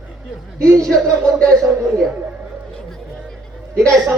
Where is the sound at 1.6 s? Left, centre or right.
Centre.